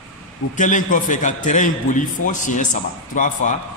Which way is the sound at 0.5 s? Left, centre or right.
Left.